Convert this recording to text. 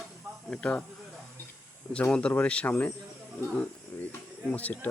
এটা জমাদার বাড়ির সামনে মসজিদটা।